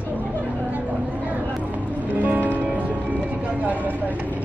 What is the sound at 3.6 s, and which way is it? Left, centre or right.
Vehicle, right.